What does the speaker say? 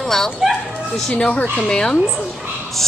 Well. Does she know her commands?